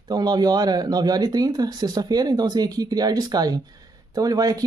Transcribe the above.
Então 9 horas, 9 horas e 30, sexta-feira, então você vem aqui criar discagem. Então ele vai aqui.